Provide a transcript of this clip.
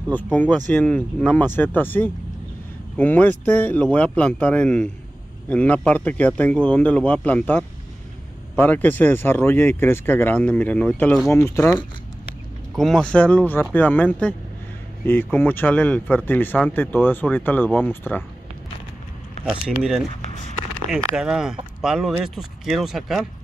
Los pongo así en una maceta así. Como este lo voy a plantar en una parte que ya tengo donde lo voy a plantar para que se desarrolle y crezca grande. Miren, ahorita les voy a mostrar cómo hacerlo rápidamente y cómo echarle el fertilizante y todo eso. Ahorita les voy a mostrar. Así, miren, en cada palo de estos que quiero sacar.